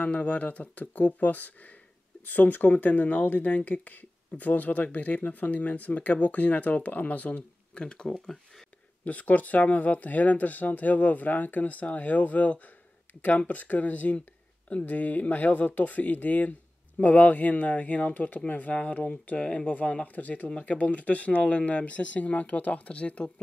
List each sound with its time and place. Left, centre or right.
0.0 s speech: left
7.8 s speech: left
9.0 s speech: left
19.3 s speech: left
19.6 s speech: left
20.4 s speech: left